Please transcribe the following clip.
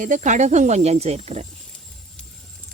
இது கடுகும் கொஞ்சம் சேர்க்கிறேன்.